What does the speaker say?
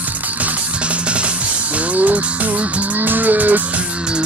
もっとフレッシュ。